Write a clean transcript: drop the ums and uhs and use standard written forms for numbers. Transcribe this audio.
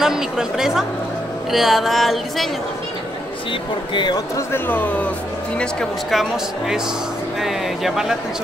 Una microempresa creada al diseño. Sí, porque otros de los fines que buscamos es llamar la atención.